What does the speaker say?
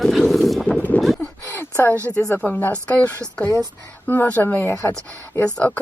Całe życie zapominalska, już wszystko jest, możemy jechać. Jest ok.